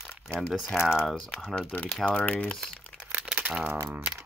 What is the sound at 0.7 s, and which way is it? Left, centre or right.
Speech, centre.